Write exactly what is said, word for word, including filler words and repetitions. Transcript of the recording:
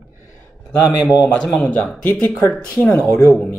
그 다음에 뭐 마지막 문장, difficulty는 어려움이.